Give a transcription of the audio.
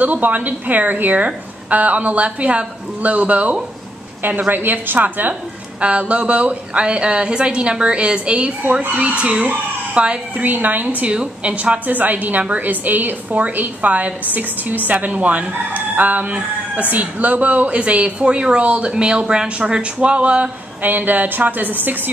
Little bonded pair here. On the left we have Lobo, and the right we have Chahta. Lobo, his ID number is A4325392, and Chahta's ID number is A4856271. Let's see, Lobo is a 4-year-old male brown short-haired Chihuahua, and Chahta is a 6-year-old.